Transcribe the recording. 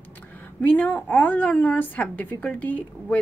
We know all learners have difficulty with